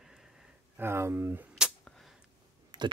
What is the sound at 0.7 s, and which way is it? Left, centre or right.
Speech, right.